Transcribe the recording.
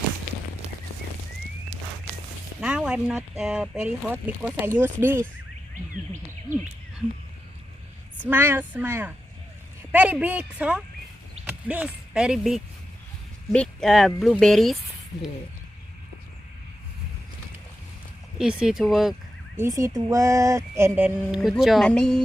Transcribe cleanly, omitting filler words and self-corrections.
Now I'm not very hot because I use this. Smile, smile. Very big, so this very big, big blueberries. Easy to work. Easy to work and then good Good job. Money.